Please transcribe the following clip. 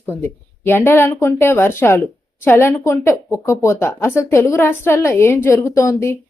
ఎండలనుకుంటే వర్షాలు, చలనుకుంటే ఉక్కపోత. అసలు తెలుగు రాష్ట్రాల్లో ఏం జరుగుతోంది?